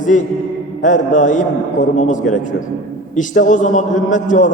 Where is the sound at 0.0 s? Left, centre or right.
Left.